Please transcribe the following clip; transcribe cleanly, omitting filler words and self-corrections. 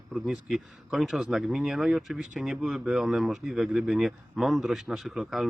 Prudnicki, kończąc na gminie. No i oczywiście nie byłyby one możliwe, gdyby nie mądrość naszych lokalnych.